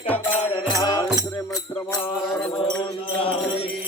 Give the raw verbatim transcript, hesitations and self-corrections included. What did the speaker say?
Shrimad Ramayan.